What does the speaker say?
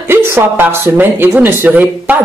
Une fois par semaine et vous ne serez pas